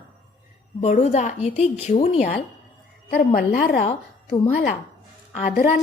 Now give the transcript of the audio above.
बडोदा येथे घेऊन याल तर मल्हारराव तुम्हाला आदराने.